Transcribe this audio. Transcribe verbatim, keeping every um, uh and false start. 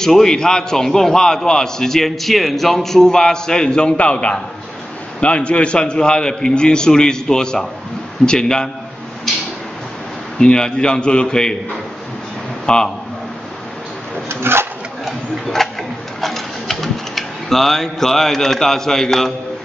除以它总共花了多少时间，七点钟出发，十二点钟到达，然后你就会算出它的平均速率是多少，很简单，你来就这样做就可以了，啊。来，可爱的大帅哥。